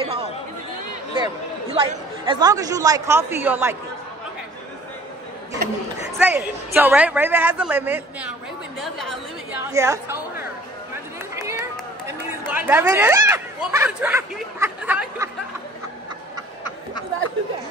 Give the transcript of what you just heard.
Home. Very. You like, as long as you like coffee, you'll like it. Okay. Say it. So Raven has a limit. Now Raven does got a limit, y'all. Yeah. I told her. When I do this right here, that means it's one. That means one more drink. That's all you got. That's all you got.